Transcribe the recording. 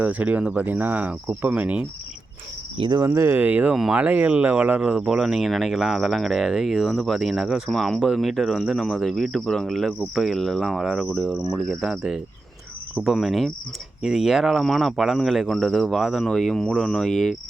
செடி வந்து பார்த்திங்கன்னா குப்பைமேனி. இது வந்து ஏதோ மலைகளில் வளர்றது போல் நீங்கள் நினைக்கலாம், அதெல்லாம் கிடையாது. இது வந்து பார்த்திங்கனாக்கா சும்மா 50 மீட்டர் வந்து நமது வீட்டுப்புறங்களில் குப்பைகள்லாம் வளரக்கூடிய ஒரு மூலிகை தான் அது குப்பைமேனி. இது ஏராளமான பலன்களை கொண்டது. வாத நோய், மூல நோய்.